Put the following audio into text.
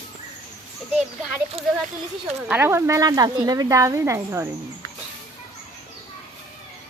এতে ঘাড়ে পুজো ঘর তুলেছি সব। আর আমার মেলা ডাব ছিল, আমি ডাবই নাই ধরেনি।